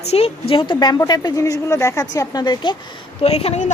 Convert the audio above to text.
যেহেতু ব্যাম্বো টাইপের জিনিসগুলো দেখাচ্ছি আপনাদেরকে, তো এখানে কিন্তু।